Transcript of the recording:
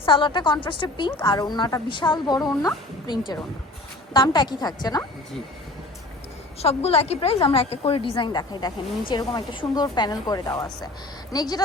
সালোয়ারটা কন্ট্রাস্টে পিঙ্ক আর ওড়নাটা বিশাল বড় ওড়না, প্রিন্টের ওড়না। দামটা একই থাকছে না? জি। সবগুলো একই প্রাইস। আমরা এক এক করে ডিজাইন দেখাই। দেখেন, নিচে এরকম একটা সুন্দর প্যানেল করে দেওয়া আছে। নেক্সট যেটা।